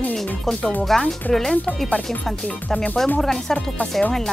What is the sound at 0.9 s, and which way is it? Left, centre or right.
Speech, centre.